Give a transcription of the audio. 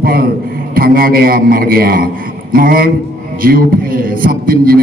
पर टांगा गया, मर गया, मगर जी उठे, सब दिन जीने।